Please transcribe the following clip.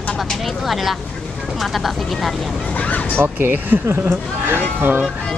Martabak Medan itu adalah martabak vegetarian. Oke. Oh.